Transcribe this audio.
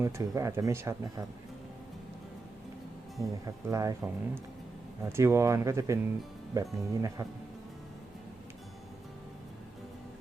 มือถือก็อาจจะไม่ชัดนะครับ นี่นะครับลายของ จีวรก็จะเป็นแบบนี้นะครับ